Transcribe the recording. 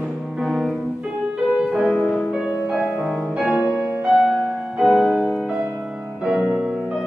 (no speech)